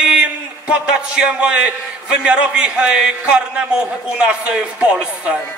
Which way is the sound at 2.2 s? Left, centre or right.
Centre.